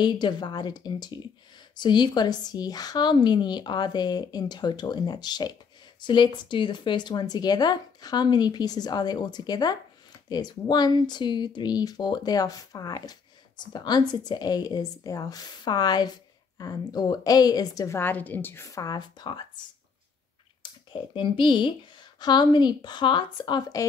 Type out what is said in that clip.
divided into? So you've got to see how many are there in total in that shape. So let's do the first one together. How many pieces are there altogether? There's 1, 2, 3, 4. There are 5. So the answer to A is there are 5, or A is divided into 5 parts. Okay, then B, how many parts of A